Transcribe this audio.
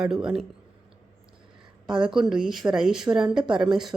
అని. 11 ఈశ్వర. ఈశ్వర అంటే పరమేశ్వరుడు.